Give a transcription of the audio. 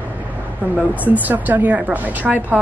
Remotes and stuff down here. I brought my tripod.